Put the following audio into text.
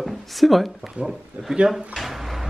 C'est vrai. Bon, y'a plus qu'à.